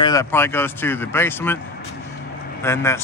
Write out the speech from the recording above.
That probably goes to the basement. Then that